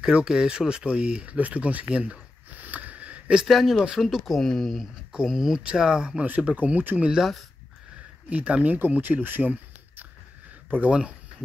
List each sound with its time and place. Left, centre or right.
0.0 s speech: centre
2.5 s a sound: right
3.4 s speech: centre
4.4 s speech: centre
5.1 s speech: centre
6.2 s speech: right
8.3 s speech: right
10.9 s speech: right